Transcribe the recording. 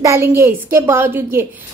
डालेंगे, इसके बावजूद ये।